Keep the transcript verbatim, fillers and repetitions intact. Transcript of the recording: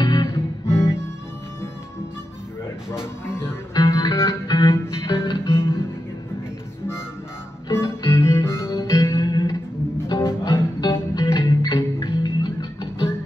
You ready, brother? Yeah.